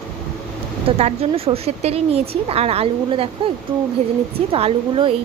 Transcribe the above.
তো তার জন্য সর্ষের তেলই নিয়েছি। আর আলুগুলো দেখো একটু ভেজে নিচ্ছি। তো আলুগুলো এই